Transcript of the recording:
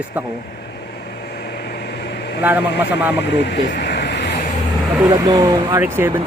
Test ako. Wala namang masama mag road test. Katulad nung RX-7.